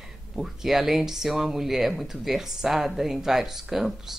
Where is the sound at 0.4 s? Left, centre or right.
Centre.